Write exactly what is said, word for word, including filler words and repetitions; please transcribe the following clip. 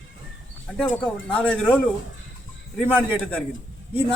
అంటే ఒక నాలుగైదు రోజులు రిమాండ్ చేయడం జరిగింది. ఈ.